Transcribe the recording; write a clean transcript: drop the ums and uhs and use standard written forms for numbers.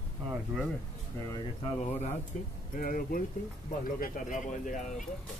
A las 9, pero hay que estar 2 horas antes en el aeropuerto, más lo que tardamos en llegar al aeropuerto.